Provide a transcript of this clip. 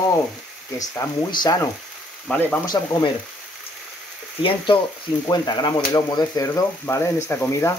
Que está muy sano, ¿vale? Vamos a comer 150 gramos de lomo de cerdo, ¿vale? En esta comida.